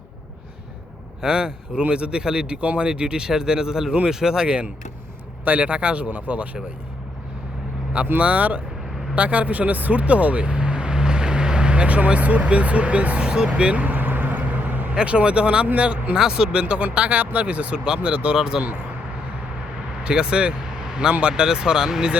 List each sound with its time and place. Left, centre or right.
1.2 s speech: right
8.2 s speech: right
13.8 s vehicle: right
14.9 s speech: right
16.1 s speech: centre; by 18.3 s right
18.3 s speech: centre
20.1 s speech: right